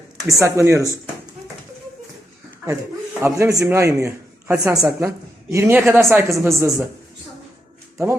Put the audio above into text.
Biz saklanıyoruz. Hadi. Abdülhamit Zümra yemiyor. Hadi sen saklan. 20'ye kadar say kızım hızlı hızlı. Tamam.